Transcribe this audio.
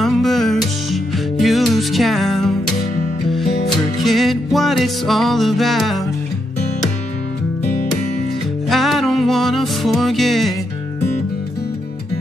Numbers, you lose count. Forget what it's all about. I don't wanna forget.